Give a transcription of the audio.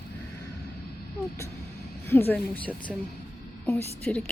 От, займуся цим. Ось тільки.